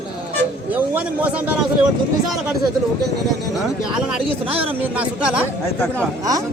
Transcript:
ఎవరిని మోసం పేరు అసలు ఎవరు దుర్నిసాల కడిసి ఎద్దులు. ఓకే, నేను వాళ్ళని అడిగిస్తున్నా, ఎవరైనా మీరు నా చుట్టాలా? అది తక్కువ. ఆ?